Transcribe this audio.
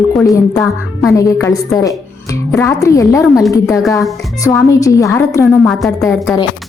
ಮಲ್ಕೊಳ್ಳಿ ಅಂತ ಮನೆಗೆ ಕಳಿಸ್ತಾರೆ. ರಾತ್ರಿ ಎಲ್ಲರೂ ಮಲಗಿದ್ದಾಗ ಸ್ವಾಮೀಜಿ ಯಾರ ಹತ್ರನೂ ಮಾತಾಡ್ತಾ ಇರ್ತಾರೆ.